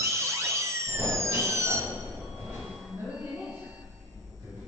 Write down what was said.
¿No lo tienes?